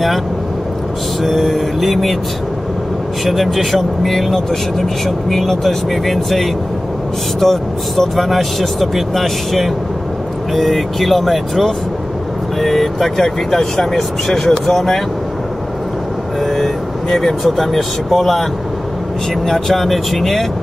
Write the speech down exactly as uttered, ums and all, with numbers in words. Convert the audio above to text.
Z limit siedemdziesiąt mil, no to siedemdziesiąt mil, no to jest mniej więcej sto, sto dwanaście, sto piętnaście kilometrów. Tak jak widać, tam jest przerzedzone. Nie wiem, co tam jest, czy pola ziemniaczane, czy nie.